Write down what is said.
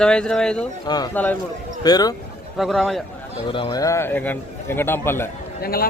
25 25 43. పేరు? రఘురామయ్య. రఘురామయ్య, వెంకటాంపల్లె.